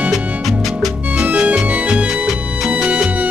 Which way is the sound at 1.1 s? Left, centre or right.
Right.